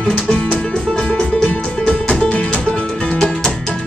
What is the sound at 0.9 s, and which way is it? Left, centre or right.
Music, left.